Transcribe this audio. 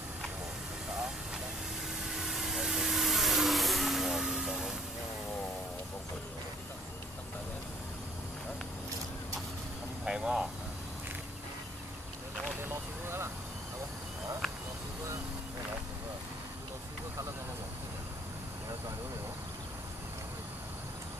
咁平喎！你攞 silver 啦，係冇？啊？攞 silver，咩攞 silver？攞 silver colour 我攞黃色嘅。你有再到嚟喎？